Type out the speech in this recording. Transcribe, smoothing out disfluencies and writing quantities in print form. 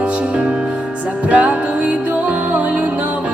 За правду і долю нову.